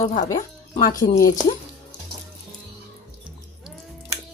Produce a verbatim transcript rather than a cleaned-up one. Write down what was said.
ভাবে মাখিয়ে নিয়েছি।